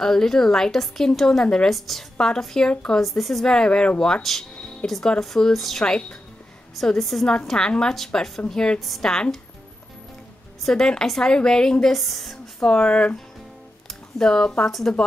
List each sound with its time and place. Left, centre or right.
0.0 s a woman's voice: centre
2.1 s a woman's voice: centre
2.7 s speech: left
3.0 s speech: centre
3.4 s a woman's voice: centre
4.2 s speech: centre
5.9 s speech: left
6.8 s a woman's voice: centre
8.7 s speech: centre
9.0 s a woman's voice: centre
10.6 s a woman's voice: centre
12.6 s a woman's voice: left